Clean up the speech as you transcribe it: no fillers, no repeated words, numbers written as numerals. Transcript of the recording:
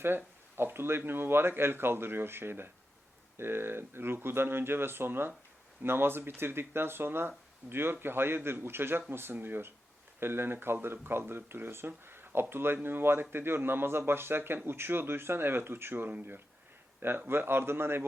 Abdullah İbni Mübarek el kaldırıyor şeyde. Rukudan önce ve sonra namazı bitirdikten sonra diyor ki hayırdır uçacak mısın diyor. Ellerini kaldırıp kaldırıp duruyorsun. Abdullah İbni Mübarek de diyor namaza başlarken uçuyorduysan evet uçuyorum diyor. Yani ve ardından Ebu